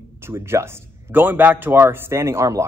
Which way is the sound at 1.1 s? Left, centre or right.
Right.